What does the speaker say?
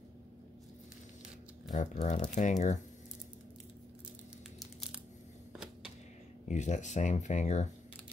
Wrap it around our finger. Use that same finger.